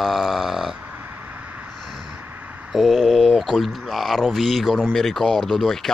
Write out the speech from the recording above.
O a Rovigo, non mi ricordo dove.